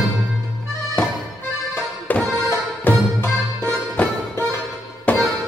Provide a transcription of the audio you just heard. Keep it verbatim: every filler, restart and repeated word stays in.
(no speech)